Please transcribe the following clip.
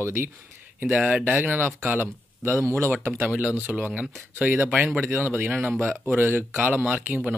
பகுதி. இந்த diagonal of காலம், அதாவது மூலவட்டம் தமிழில் வந்து சொல்லுவாங்க. ஸோ இதை பயன்படுத்தி தான் வந்து பார்த்திங்கன்னா நம்ம ஒரு காலம் மார்க்கிங் பண்ண.